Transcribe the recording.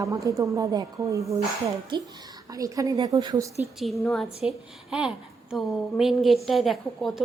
আমাকে তোমরা দেখো, এই বলছে আর কি। আর এখানে দেখো স্বস্তিক চিহ্ন আছে। হ্যাঁ, তো মেন গেটটায় দেখো কত।